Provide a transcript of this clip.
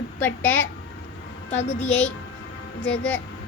உட்பட்ட பகுதியை.